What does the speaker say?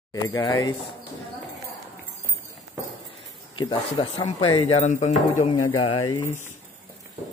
Oke guys, kita sudah sampai jalan penghujungnya guys.